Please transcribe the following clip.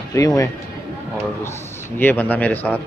Free हुए हैं और ये बंदा मेरे साथ।